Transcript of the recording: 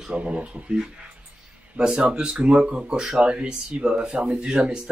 Créer mon entreprise. Bah, c'est un peu ce que moi, quand je suis arrivé ici, bah, faire déjà mes stages.